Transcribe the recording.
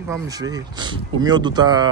Vamos ver. O miúdo tá.